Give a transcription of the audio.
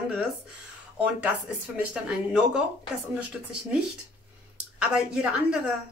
Anderes. Und das ist für mich dann ein No-Go. Das unterstütze ich nicht. Aber jeder andere,